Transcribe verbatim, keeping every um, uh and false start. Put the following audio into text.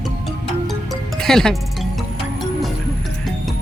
Teka lang.